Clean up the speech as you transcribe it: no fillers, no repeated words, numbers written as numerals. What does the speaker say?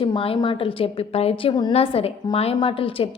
మాయమాటలు చెప్పి, పరిచయం ఉన్నా సరే మాయమాటలు చెప్తే.